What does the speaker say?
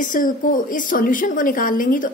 इस सॉल्यूशन को निकाल लेंगी तो।